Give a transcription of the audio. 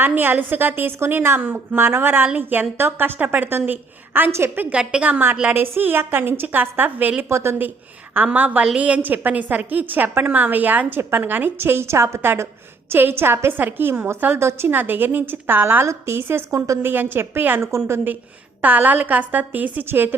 దాన్ని అలుసుగా తీసుకుని నా మనవరాల్ని ఎంతో కష్టపెడుతుంది అని చెప్పి గట్టిగా మాట్లాడేసి అక్కడి నుంచి కాస్త వెళ్ళిపోతుంది. అమ్మ వల్లి అని చెప్పనేసరికి చెప్పండి మామయ్య అని చెప్పాను కానీ చెయ్యి చాపుతాడు. చెయ్యి చాపేసరికి ఈ ముసలిదొచ్చి నా దగ్గర నుంచి తాళాలు తీసేసుకుంటుంది అని చెప్పి అనుకుంటుంది. తాళాలు కాస్త తీసి చేతిలో.